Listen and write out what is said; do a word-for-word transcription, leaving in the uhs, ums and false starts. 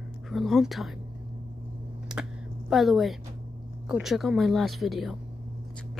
For a long time. By the way, go check out my last video. It's